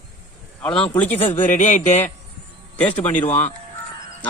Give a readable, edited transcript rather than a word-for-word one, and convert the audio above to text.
அவ்வளோதான், குலுக்கி சர்பத்து ரெடி ஆயிட்டு டேஸ்ட் பண்ணிடுவோம்.